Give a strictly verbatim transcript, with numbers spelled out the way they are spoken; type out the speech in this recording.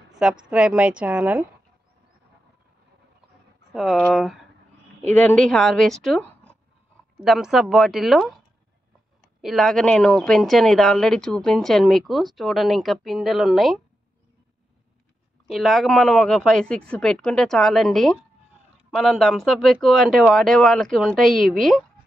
Subscribe my channel. So ఇదండి harvest. Thums Up బాటిల్లో ఇలాగ నేను పెంచాను. ఇది ఆల్రెడీ చూపించాను మీకు. చూడండి, ఇంకా పిందెలు ఉన్నాయి. ఇలాగ మనం ఒక ఫైవ్ సిక్స్ పెట్టుకుంటే చాలండి. మనం థమ్స్అప్ ఎక్కువ అంటే వాడే వాళ్ళకి ఉంటాయి ఇవి.